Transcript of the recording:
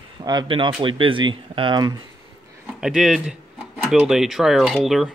I've been awfully busy. I did build a trier holder.